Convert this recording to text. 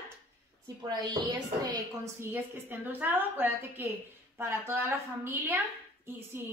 Si por ahí consigues que esté endulzado, acuérdate que para toda la familia, y si